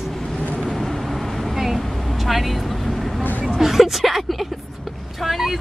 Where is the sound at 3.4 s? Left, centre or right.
Centre.